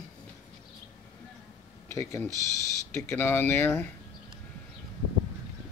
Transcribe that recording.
Take and stick it on there.